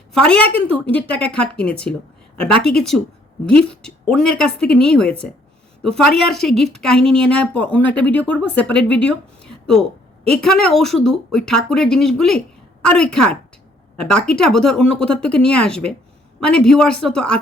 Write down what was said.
ফারিয়া কিন্তু নিজের টাকায় খাট কিনেছিল, আর বাকি কিছু গিফট অন্যের কাছ থেকে নিয়েই হয়েছে। তো ফারিয়ার সেই গিফট কাহিনী নিয়ে নেওয়ার অন্য একটা ভিডিও করবো, সেপারেট ভিডিও। তো এখানে ও শুধু ওই ঠাকুরের জিনিসগুলি আর ওই খাট, আর বাকিটা বোধহয় অন্য কোথাও থেকে নিয়ে আসবে। মানে ভিউয়ার্সরা তো।